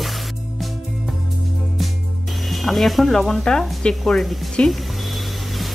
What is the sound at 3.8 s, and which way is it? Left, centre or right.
Speech, left.